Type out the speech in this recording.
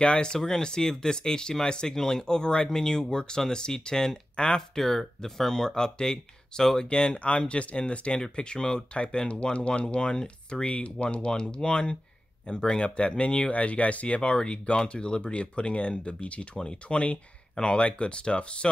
Guys, so we're going to see if this HDMI signaling override menu works on the C10 after the firmware update. So again, I'm just in the standard picture mode, type in 1113111 and bring up that menu. As you guys see, I've already gone through the liberty of putting in the BT2020 and all that good stuff. So